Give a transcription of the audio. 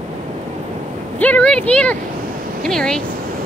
Get her, Rudy, get her. Come here, Ace.